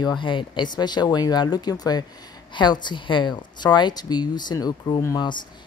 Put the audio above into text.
Your hair, especially when you are looking for healthy hair. Try to be using okro mask.